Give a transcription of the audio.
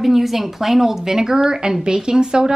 I've been using plain old vinegar and baking soda.